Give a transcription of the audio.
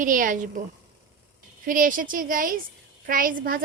ফিরে আসব। ফিরে এসেছি গাইজ। ফ্রাইজ ভাজা।